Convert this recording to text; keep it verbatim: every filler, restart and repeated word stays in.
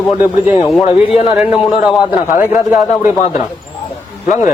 போட்டு எப்படி செய்யுங்க? உங்களோட வீடியோ நான் ரெண்டு மூணு தடவை பார்த்தேன். கதைக்கிறதுக்காக தான் அப்படி பார்த்தேன். விளங்குது.